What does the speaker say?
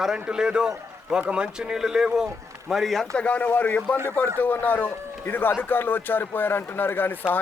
Current లేదు, ఒక మంచినీళ్ళు లేవు. మరి ఎంతగానో వారు ఇబ్బంది పడుతూ ఉన్నారు. ఇదిగో అధికారులు వచ్చారు పోయారు అంటున్నారు, కానీ సహాయం.